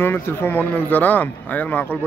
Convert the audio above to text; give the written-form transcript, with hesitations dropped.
Номер телефон моно мегузарам, агар маъқул.